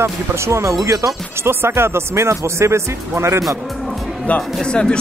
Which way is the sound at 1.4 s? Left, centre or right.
Right.